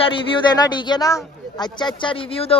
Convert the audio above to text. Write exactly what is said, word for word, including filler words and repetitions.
Review देना, ठीक है ना? अच्छा अच्छा रिव्ह्यू दो.